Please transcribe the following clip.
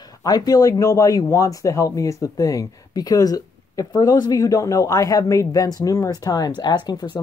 I feel like nobody wants to help me is the thing, because for those of you who don't know, I have made vents numerous times asking for